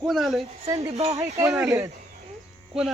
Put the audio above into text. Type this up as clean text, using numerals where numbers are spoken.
कोण आलंय? संदीप भाऊ आहे काय कोण आलंय? व्हिडिओत? कोण?